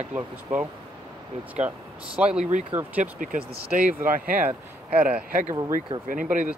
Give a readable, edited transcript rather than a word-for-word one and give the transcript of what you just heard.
Locust bow. It's got slightly recurved tips because the stave that I had had a heck of a recurve. Anybody that